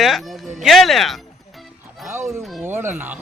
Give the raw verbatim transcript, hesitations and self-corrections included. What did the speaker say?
கேளு. அதாவது ஓடனா.